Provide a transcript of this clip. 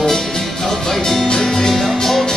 Ka wai.